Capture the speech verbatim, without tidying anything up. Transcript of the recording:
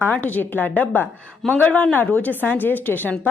આઠ જેટલા ડબ્બા મંગળવારના રોજ સાંજે સ્ટેશન.